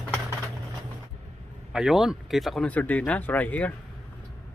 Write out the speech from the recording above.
Ayun, kita ko ng sardinas right here.